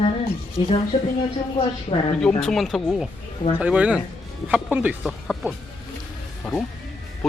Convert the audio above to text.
이상 쇼핑에 참고하시기 바랍니다. 이게 엄청 많다고. 고맙습니다. 자, 이번에는 핫본도 있어. 핫본. 바로.